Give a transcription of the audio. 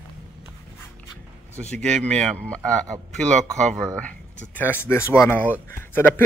So she gave me a pillow cover to test this one out. So the